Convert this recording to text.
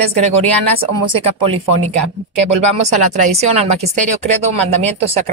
Gregorianas o música polifónica. Que volvamos a la tradición, al magisterio, credo, mandamientos, sacramentos.